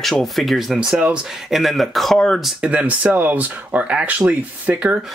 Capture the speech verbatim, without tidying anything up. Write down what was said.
Actual figures themselves, and then the cards themselves are actually thicker.